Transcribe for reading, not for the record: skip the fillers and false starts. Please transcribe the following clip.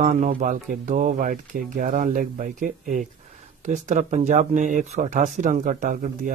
No ball के 2, wide के 11, leg bye के 1। तो इस तरह पंजाब ने 188 रन का टारगेट दिया।